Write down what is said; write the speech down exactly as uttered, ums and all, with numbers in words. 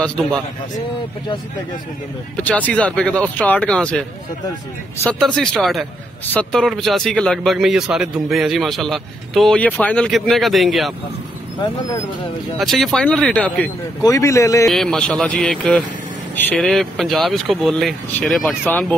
दस दुम्बा। पचासी तक है। पचासी हजार रुपये का। और स्टार्ट कहाँ से है? सत्तर से। सत्तर से स्टार्ट है। सत्तर और पचासी के लगभग में ये सारे दुम्बे हैं जी माशाल्लाह। तो ये फाइनल कितने का देंगे आप? फाइनल रेट बताए। अच्छा, ये फाइनल रेट है आपके, कोई भी ले ले। ये माशाल्लाह जी एक शेरे पंजाब इसको बोल लें, शेरे पाकिस्तान बोल।